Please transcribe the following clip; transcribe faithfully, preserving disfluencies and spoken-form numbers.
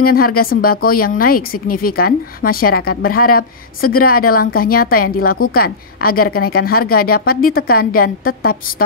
Dengan harga sembako yang naik signifikan, masyarakat berharap segera ada langkah nyata yang dilakukan agar kenaikan harga dapat ditekan dan tetap stabil.